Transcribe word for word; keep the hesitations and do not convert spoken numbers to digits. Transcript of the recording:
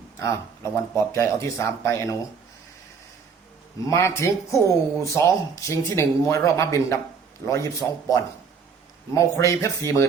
อ้าวรางวัลปลอบใจเอาที่สามไปไอ้หนู มาถึงคู่สองชิงที่หนึ่งมวยรอบมาบินครับร้อยยี่สิบสองปอนด์ เมาคลีเพชรสี่หมื่น